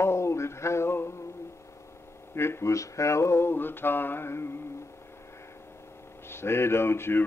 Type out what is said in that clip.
Called it hell, it was hell all the time. Say, don't you